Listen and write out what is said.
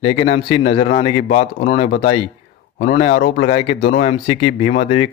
लेकिन एमसी नजर न आने की बात उन्होंने बताई। उन्होंने आरोप लगाया कि दोनों एमसी की भीमा देवी।